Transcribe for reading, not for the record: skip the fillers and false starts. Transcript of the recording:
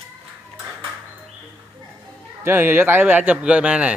Chứ giơ tay bây giờ chụp gửi mẹ này.